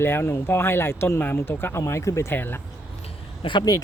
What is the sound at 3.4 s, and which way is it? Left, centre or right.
Speech, left.